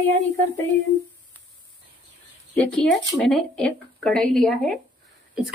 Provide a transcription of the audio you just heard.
तैयारी करते हैं। देखिए, मैंने एक कढ़ाई लिया है।